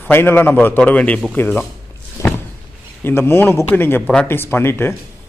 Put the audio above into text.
ஃபைனலாக நம்ம தொட வேண்டிய புக்கு இதுதான். இந்த 3 புக்கு நீங்கள் ப்ராக்டிஸ் பண்ணிவிட்டு